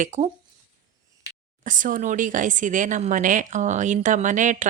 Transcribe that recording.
So ನೋಡಿ guys, ಇದೆ ನಮ್ಮ ಮನೆ. ಇಂಥ ಮನೆ.